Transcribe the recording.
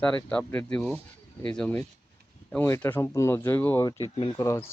তার একটা আপডেট দিব এই জমির, এবং এটা সম্পূর্ণ জৈবভাবে ট্রিটমেন্ট করা হচ্ছে।